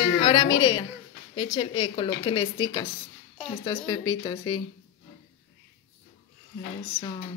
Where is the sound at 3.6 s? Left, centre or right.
Centre.